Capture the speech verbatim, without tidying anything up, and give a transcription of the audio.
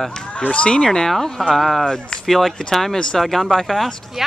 You're a senior now. Uh, feel like the time has uh, gone by fast? Yeah.